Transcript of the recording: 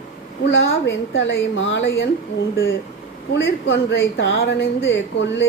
குலா வெண்தலை மாலையன் பூண்டு குளிர்கொன்றை தாரணிந்து கொல்லே.